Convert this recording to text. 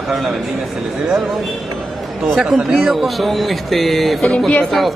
La vendimia se les debe algo. Todo ¿Se ha cumplido con...? Fueron contratados.